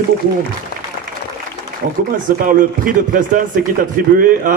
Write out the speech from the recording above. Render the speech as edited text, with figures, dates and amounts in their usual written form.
Beaucoup. On commence par le prix de prestance qui est attribué à